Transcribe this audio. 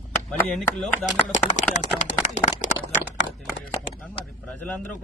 మళ్ళీ ఎన్నికల్లో దాన్ని కూడా పూర్తి చేస్తామని చెప్పి ప్రజలందరికీ కూడా తెలియజేసుకుంటున్నాను. మరి ప్రజలందరూ.